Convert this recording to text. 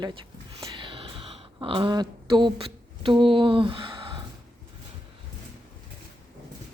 Тобто.